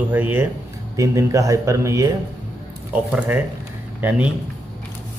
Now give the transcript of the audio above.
जो है ये 3 दिन का हाइपर में ये ऑफर है, यानी।